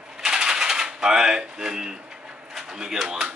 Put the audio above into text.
Alright, then let me get one.